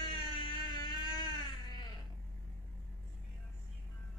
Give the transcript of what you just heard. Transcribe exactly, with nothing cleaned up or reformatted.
(no speech)